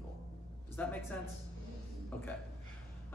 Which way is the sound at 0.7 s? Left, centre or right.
Centre.